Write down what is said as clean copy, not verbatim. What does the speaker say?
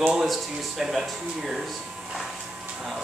Goal is to spend about 2 years.